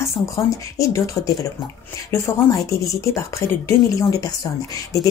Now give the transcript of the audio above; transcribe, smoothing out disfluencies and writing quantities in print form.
Asynchrone et d'autres développements. Le forum a été visité par près de 2 millions de personnes. Des